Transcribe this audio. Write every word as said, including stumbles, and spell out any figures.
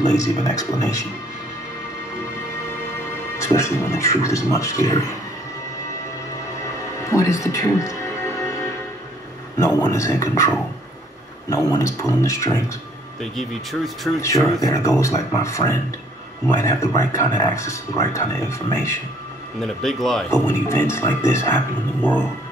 Lazy of an explanation. Especially when the truth is much scarier. What is the truth? No one is in control. No one is pulling the strings. They give you truth, truth, truth. Sure, There are those like my friend who might have the right kind of access to the right kind of information. And then a big lie. But when events like this happen in the world,